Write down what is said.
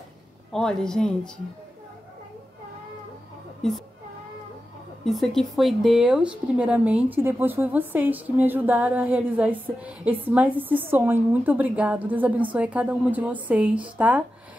Olha, gente. Isso aqui foi Deus, primeiramente, e depois foi vocês que me ajudaram a realizar mais esse sonho. Muito obrigado. Deus abençoe a cada uma de vocês, tá?